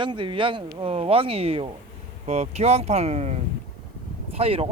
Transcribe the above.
왕이 그 기왕판 사이로.